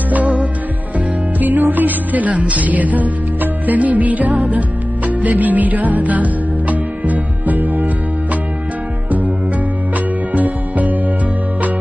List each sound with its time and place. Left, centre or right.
0.1 s music: right
0.9 s music: right
10.3 s music: right